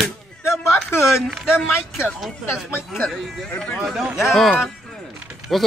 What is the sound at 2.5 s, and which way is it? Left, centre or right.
Speech, left.